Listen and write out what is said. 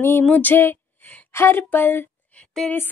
मुझे हर पल तेरे।